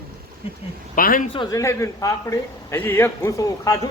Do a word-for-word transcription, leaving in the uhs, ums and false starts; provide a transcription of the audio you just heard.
પાંચસો જલેબી ને ફાફડી, હજી એક ભૂસું ખાધું.